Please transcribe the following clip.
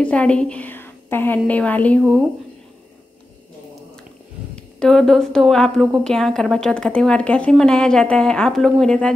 साड़ी पहनने वाली हूँ। तो दोस्तों, आप लोगों के यहाँ करवा चौथ का त्यौहार कैसे मनाया जाता है, आप लोग मेरे साथ।